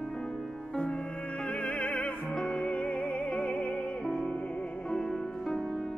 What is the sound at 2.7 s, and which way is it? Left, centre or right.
Music, left.